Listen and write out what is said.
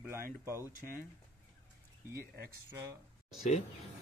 Blind pouch हैं, ये extra से।